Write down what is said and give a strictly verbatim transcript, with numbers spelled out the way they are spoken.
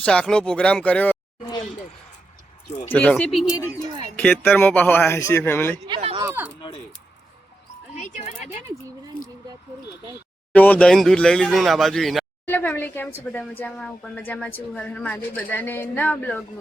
શાકનો programme કર્યો. Recipe કે રીતની હોય? ખેતરમાં પાહો આવ્યા છીએ ફેમિલી. જો દહીં દૂધ લઈ લીધું ને આ બાજુ. હેલો ફેમિલી, કેમ છો બધા? મજામાં? હું પણ મજામાં છું. હર હર મહાદેવ બધાને નવા બ્લોગમાં.